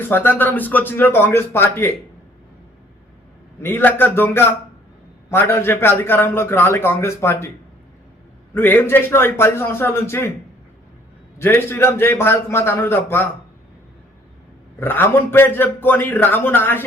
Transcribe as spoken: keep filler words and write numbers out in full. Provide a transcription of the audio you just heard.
స్వతంత్రం తీసుకొచ్చింది కూడా కాంగ్రెస్ పార్టీయే. నీ లెక్క దొంగ మాటలు చెప్పి అధికారంలోకి రాలే కాంగ్రెస్ పార్టీ. నువ్వేం చేసినావు ఈ పది సంవత్సరాల నుంచి? జై శ్రీరామ్, జై భారత్ మాత అనుడు తప్ప రాముని పేరు చెప్పుకొని రాముని ఆశ.